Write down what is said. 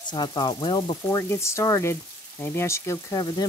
So I thought, well, before it gets started, maybe I should go cover them.